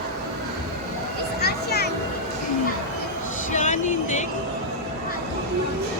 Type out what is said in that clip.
It's Asian. Shining.